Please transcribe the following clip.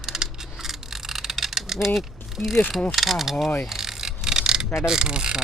মানে কী যে সমস্যা হয়, প্যাডেল সমস্যা।